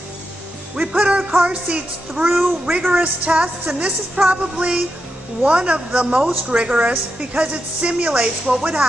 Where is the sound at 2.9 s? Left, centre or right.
Right.